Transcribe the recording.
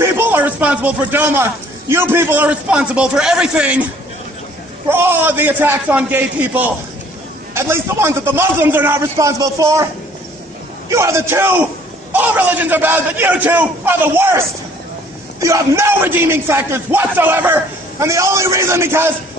People are responsible for Douma. You people are responsible for everything. For all of the attacks on gay people. At least the ones that the Muslims are not responsible for. You are the two. All religions are bad, but you two are the worst. You have no redeeming factors whatsoever. And the only reason because